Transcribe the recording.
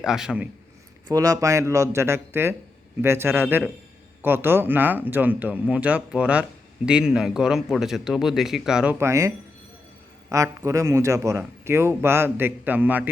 আসামি। ফোলা পায়ের লজ্জা ঢাকতে বেচারাদের কত না যন্ত্র। মোজা পরার দিন নয়, গরম পড়েছে, তবু দেখি কারও পায়ে আঁট করে মোজা পরা। কেউ বা দেখতাম মাটি।